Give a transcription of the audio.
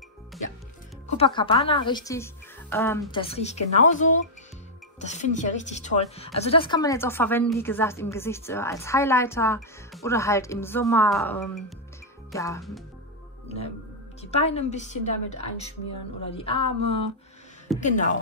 Ja, Copacabana, richtig. Das riecht genauso. Das finde ich ja richtig toll. Also das kann man jetzt auch verwenden, wie gesagt, im Gesicht als Highlighter oder halt im Sommer, ja, ne, die Beine ein bisschen damit einschmieren oder die Arme. Genau.